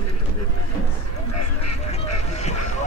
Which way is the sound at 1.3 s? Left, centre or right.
Left.